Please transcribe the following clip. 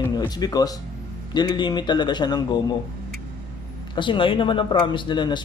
Nyo. It's because nililimit talaga siya ng Gomo. Kasi ngayon naman ang promise nila na.